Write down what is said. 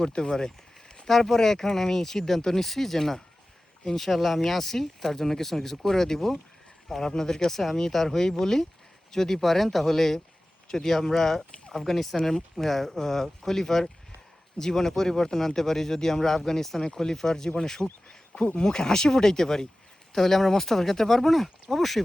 করতে পারে। তারপরে এখন আমি সিদ্ধান্ত নিচ্ছি যে না, ইনশাল্লাহ আমি আসি, তার জন্য কিছু না কিছু করে দিব। আর আপনাদের কাছে আমি তার হয়েই বলি, যদি পারেন তাহলে যদি আমরা আফগানিস্তানের খলিফার জীবনে পরিবর্তন আনতে পারি, যদি আমরা আফগানিস্তানের খলিফার জীবনে সুখ, খুব মুখে হাসি ফুটাইতে পারি, তাহলে আমরা মোস্তফার ক্ষেত্রে পারবো না? অবশ্যই।